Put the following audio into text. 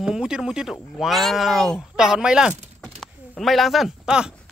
មួយទៀតមួយទៀតវ៉ាវតោះអត់មិនឡើងអត់មិនឡើងសិនតោះ។